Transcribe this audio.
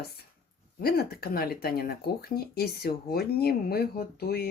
Ви на каналі Таня на кухні, і сьогодні ми готуємо.